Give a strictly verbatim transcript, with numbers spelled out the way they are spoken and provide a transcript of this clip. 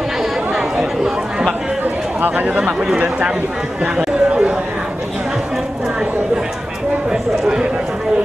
สมัครเอาใครจะสมัครไปอยู่เรือนจำนั่ง